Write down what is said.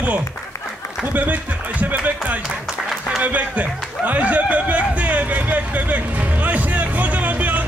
Bu. Bu bebek de Ayşe bebek de Ayşe. Ayşe bebek de. Ayşe bebek de bebek bebek. Ayşe'ye kocaman bir alkış.